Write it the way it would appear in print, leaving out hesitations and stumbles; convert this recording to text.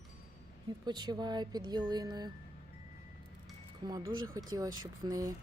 Відпочиває під ялиною. Кума дуже хотіла, щоб в неї.